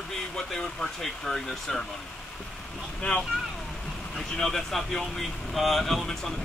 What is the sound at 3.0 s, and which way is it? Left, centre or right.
Speech, centre.